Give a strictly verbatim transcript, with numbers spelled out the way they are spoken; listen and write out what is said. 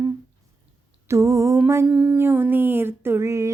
തൂമഞ്ഞു നീർത്തുള്ളി.